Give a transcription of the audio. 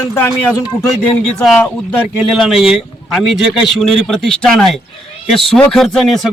आम्ही अजून कुठेही देणगीचा उद्धार केलेला नाही आहे. आम्ही जे काही शिवनेरी प्रतिष्ठान आहे हे स्वखर्चाने सगळं.